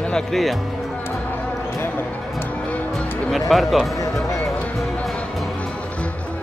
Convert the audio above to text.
La cría. Primer parto.